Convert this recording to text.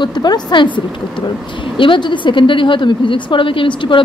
করতে পারো, science select করতে পারো। এবার যদি সেকেন্ডারি হয়, তুমি ফিজিক্স পড়াবে, কেমিস্ট্রি পড়াবে।